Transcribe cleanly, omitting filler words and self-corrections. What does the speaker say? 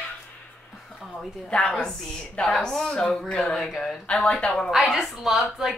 Oh, we did That was so really good. I like that one a lot. I just loved like.